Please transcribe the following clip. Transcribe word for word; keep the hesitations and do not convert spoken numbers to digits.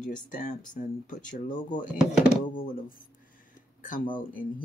Your stamps and put your logo in. Your logo would have come out in